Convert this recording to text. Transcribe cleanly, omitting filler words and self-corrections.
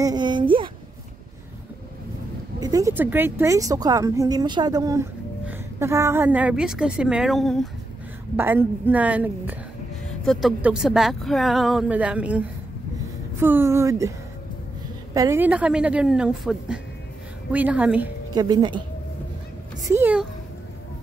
And yeah, I think it's a great place to come. Hindi masyadong nakaka-nervous kasi merong band na nagtutugtog sa background, madaming food. Pero hindi na kami nag ng food. Uwi na kami. Gabi na eh. See you!